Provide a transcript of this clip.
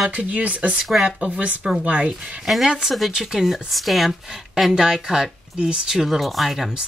I could use a scrap of Whisper White, and that's so that you can stamp and die cut these two little items.